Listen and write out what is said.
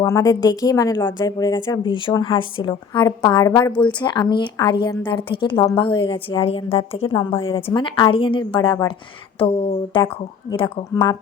আমাদের দেখেই মানে লজ্জায় পড়ে গেছে আর ভীষণ হাসছিল। আর বারবার বলছে আমি আরিয়ানদার থেকে লম্বা হয়ে গেছি, আরিয়ানদার থেকে লম্বা হয়ে গেছে, মানে আরিয়ানের বরাবর। তো দেখো, এই দেখো মা।